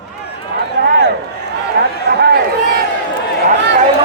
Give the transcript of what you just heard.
จัดไป จัดไป